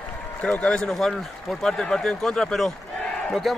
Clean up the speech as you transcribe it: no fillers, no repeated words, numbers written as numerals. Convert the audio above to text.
Creo que a veces nos jugaron por parte del partido en contra, pero nos quedamos.